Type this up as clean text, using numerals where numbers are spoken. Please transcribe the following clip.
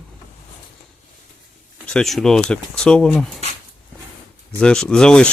Все чудово зафіксовано. Залишилось.